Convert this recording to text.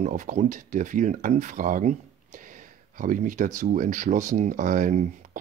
Aufgrund der vielen Anfragen habe ich mich dazu entschlossen, ein